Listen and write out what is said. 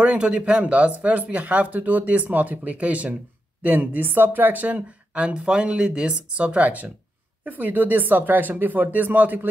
According to the PEMDAS, first we have to do this multiplication, then this subtraction, and finally this subtraction. If we do this subtraction before this multiplication,